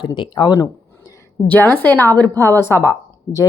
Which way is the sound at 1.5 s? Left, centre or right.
Left.